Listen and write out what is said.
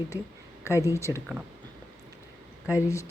കരിയിച്ചെടുക്കണം.